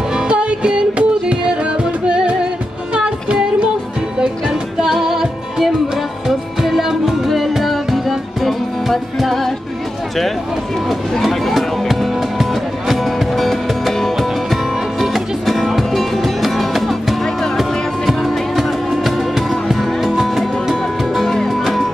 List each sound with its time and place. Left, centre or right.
0.1 s music: right
4.5 s music: centre
10.9 s music: centre
21.2 s music: centre